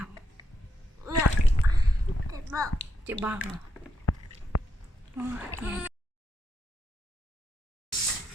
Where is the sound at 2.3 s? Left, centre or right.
Centre.